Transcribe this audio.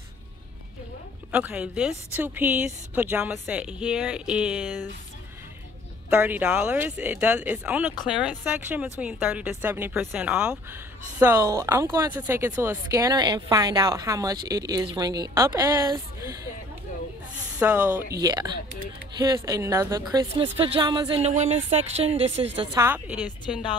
Okay, this two-piece pajama set here is $30. It's on the clearance section between 30 to 70% off. So I'm going to take it to a scanner and find out how much it is ringing up as. So yeah, here's another Christmas pajamas in the women's section. This is the top. It is $10.